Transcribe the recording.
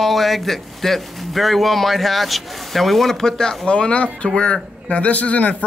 Egg that very well might hatch. Now we want to put that low enough to where, now this isn't a